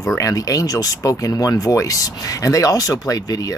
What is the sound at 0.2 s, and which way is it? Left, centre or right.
Speech, left.